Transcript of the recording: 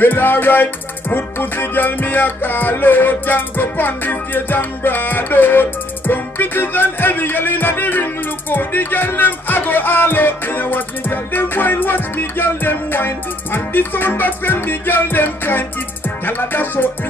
Well, alright, good pussy girl, me a call out. Girl go pon the stage and broad out. Competition heavy girl inna the ring, look out the girl them I go all out. Me a watch me girl them wine, watch me girl them wine. And the sound box when me girl them climb it. Girl a dash out me.